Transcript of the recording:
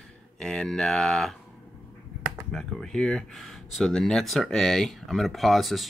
And back over here. So the nets are A. I'm going to pause this.